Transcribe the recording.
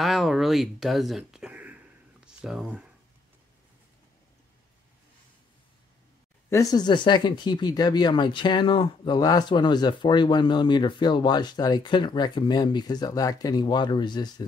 Dial really doesn't. So this is the second TPW on my channel. The last one was a 41mm field watch that I couldn't recommend because it lacked any water resistance.